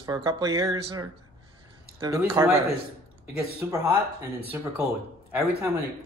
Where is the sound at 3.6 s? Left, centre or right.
Centre.